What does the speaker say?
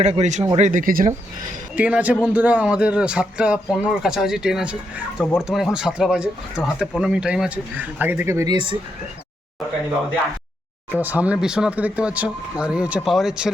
এটা করেছিলাম, ওটাই দেখিয়েছিলাম। ট্রেন আছে বন্ধুরা, আমাদের 7:15-র কাছাকাছি ট্রেন আছে। তো বর্তমানে এখন 7টা বাজে, তো হাতে 15 মিনিট টাইম আছে, আগে থেকে বেরিয়ে এসেছি। তো সামনে বিশ্বনাথকে দেখতে পাচ্ছ, আর এই হচ্ছে পাওয়ারের ছেলে।